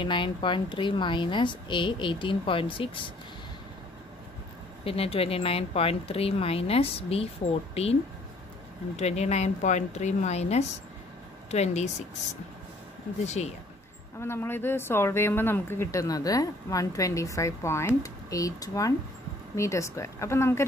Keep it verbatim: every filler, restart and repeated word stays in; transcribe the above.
Nine point three minus A eighteen point six, പിന്നെ twenty nine point three minus B fourteen, twenty nine point three minus twenty six. ഇത് ചെയ്യാം. അപ്പോൾ നമ്മളിത് solve ചെയ്യുമ്പോൾ നമുക്ക് കിട്ടുന്നത് one twenty five point eight one metre square. അപ്പോൾ നമുക്ക്.